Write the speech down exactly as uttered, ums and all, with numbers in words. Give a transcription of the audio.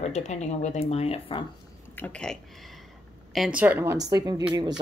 Depending on where they mine it from. Okay. And certain ones, Sleeping Beauty was